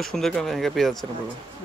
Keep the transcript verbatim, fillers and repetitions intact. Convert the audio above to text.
সুন্দর একটা লেহেঙ্গা পেয়ে যাচ্ছেন আপনারা।